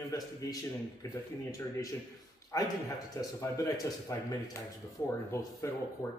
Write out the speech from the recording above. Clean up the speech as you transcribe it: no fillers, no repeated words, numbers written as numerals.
Investigation and conducting the interrogation. I didn't have to testify, but I testified many times before in both federal court.